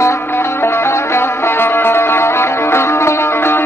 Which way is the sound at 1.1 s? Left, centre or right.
Left.